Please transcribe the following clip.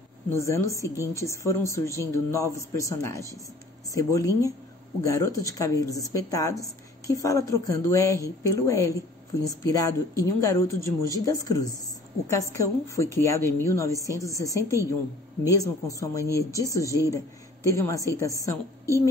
Nos anos seguintes foram surgindo novos personagens. Cebolinha, o garoto de cabelos espetados, que fala trocando R pelo L, foi inspirado em um garoto de Mogi das Cruzes. O Cascão foi criado em 1961. Mesmo com sua mania de sujeira, teve uma aceitação